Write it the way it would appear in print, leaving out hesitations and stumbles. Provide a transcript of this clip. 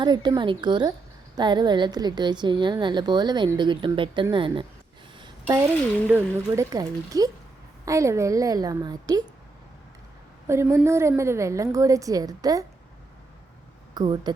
6-8 മണിക്കൂർ പയർ വെള്ളത്തിലിട്ട് വെച്ച് കഴിഞ്ഞാൽ നല്ലപോലെ വെന്ത് കിട്ടും പെട്ടെന്ന് തന്നെ. പയർ വീണ്ടും ഒന്നുകൂടെ കഴുകി അതിലെ വെള്ളമെല്ലാം മാറ്റി ഒരു 300 ml വെള്ളം കൂടെ ചേർത്ത്.